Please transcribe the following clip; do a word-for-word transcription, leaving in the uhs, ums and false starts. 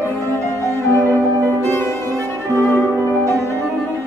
(no speech)